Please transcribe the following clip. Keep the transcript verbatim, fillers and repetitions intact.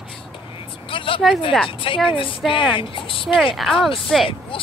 Good luck with that. You're taking the stand. Yeah, I'll sit.